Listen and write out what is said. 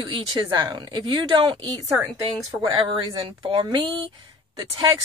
To each his own. If you don't eat certain things for whatever reason, for me, the texture